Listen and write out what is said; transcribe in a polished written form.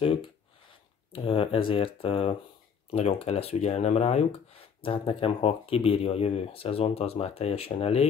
Ezért nagyon kell lesz ügyelnem rájuk, de hát nekem, ha kibírja a jövő szezont, az már teljesen elég.